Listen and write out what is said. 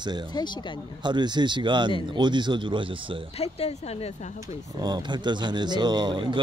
3시간이요. 하루에 3시간. 네네. 어디서 주로 하셨어요? 팔달산에서 하고 있어요. 팔달산에서. 네네. 그러니까.